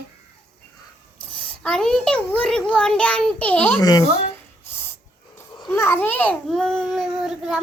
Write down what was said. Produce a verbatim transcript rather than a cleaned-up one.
అంటే ఊరికి పోండి అంటే మరి మీ ఊరికి.